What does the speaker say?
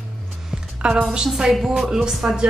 Alors باش نصايبوا الوصفة ديال.